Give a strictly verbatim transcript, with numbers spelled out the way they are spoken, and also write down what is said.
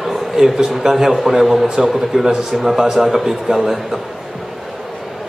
Ei ole tietysti mikään helppo neuvo, mutta se on kuitenkin yleensä siinä pääsee aika pitkälle. Että.